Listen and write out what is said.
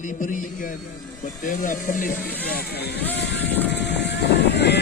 Diberikan bendera Perlis.